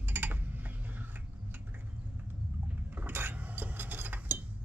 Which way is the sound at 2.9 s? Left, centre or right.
Right.